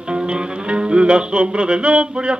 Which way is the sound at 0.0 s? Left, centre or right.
Right.